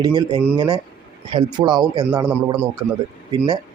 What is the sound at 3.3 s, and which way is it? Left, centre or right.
Speech, right.